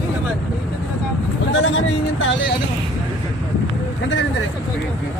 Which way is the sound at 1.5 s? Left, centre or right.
Left.